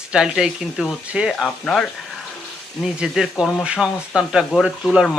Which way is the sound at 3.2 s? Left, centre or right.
Right.